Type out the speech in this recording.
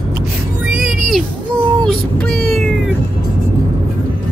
Freddy Fazbear!